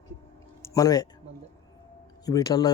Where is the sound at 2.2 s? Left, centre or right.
Centre.